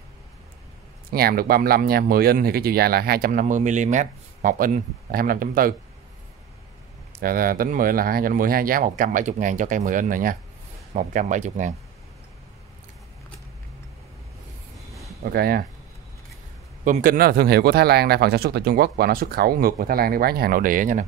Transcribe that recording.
Ngàm được 35 nha, 10 inch thì cái chiều dài là 250 mm, 1 inch là 25.4. Rồi, tính 10 là 252, giá 170.000 cho cây 10 inch này nha. 170.000. Ok nha. Pumpkin nó là thương hiệu của Thái Lan, đa phần sản xuất tại Trung Quốc và nó xuất khẩu ngược về Thái Lan để bán cho hàng nội địa nha nè.